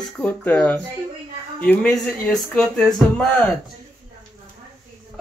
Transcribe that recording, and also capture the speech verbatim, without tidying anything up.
Scooter. You miss your scooter so much.